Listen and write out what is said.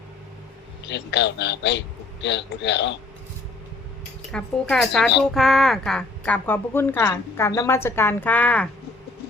เรื่องก้าวหน้าไปกูเทื่อกูเทื่อเอ้า ค่ะปู่ค่ะ สาธุค่ะ ค่ะ กราบขอบพระคุณค่ะ กราบนมัสการค่ะ